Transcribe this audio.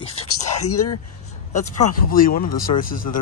Fix that either. That's probably one of the sources of the